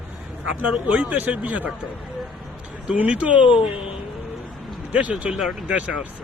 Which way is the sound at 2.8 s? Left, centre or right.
Right.